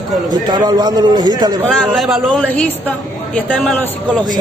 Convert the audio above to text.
Y está evaluando un legista. Claro, la evaluó un legista y está en manos de psicología.